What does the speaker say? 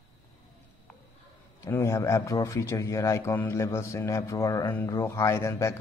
And we have app drawer feature here, icon labels in app drawer and row height and back.